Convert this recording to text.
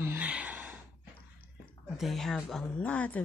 They have a lot of